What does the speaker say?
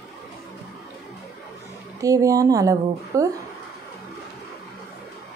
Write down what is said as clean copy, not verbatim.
தேவையான அளவு உப்பு.